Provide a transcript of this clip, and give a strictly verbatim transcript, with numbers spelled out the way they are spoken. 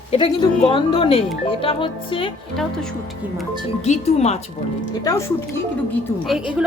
এটা কিন্তু গন্ধ নেই, এটা হচ্ছে এটাও তো শুটকি মাছ, গিতু মাছ বলে। এটাও শুটকি, কিন্তু গিতু মাছ। এগুলো।